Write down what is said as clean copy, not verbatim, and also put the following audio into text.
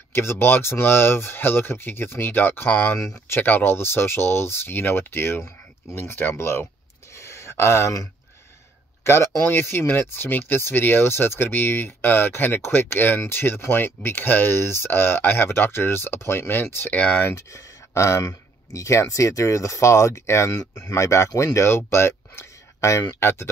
Give the blog some love, hellocupcakeitsme.com. Check out all the socials. You know what to do. Links down below. Got only a few minutes to make this video, so it's going to be kind of quick and to the point because I have a doctor's appointment, and you can't see it through the fog and my back window, but I'm at the